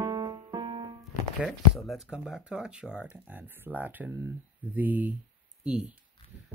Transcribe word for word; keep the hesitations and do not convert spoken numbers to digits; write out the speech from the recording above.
Okay, so let's come back to our chart and flatten the E.